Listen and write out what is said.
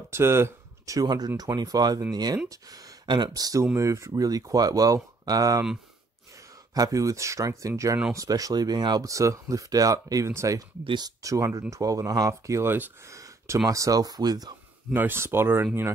To 225 in the end, and it still moved really quite well. Happy with strength in general, especially being able to lift out even say this 212 and a half kilos to myself with no spotter and, you know,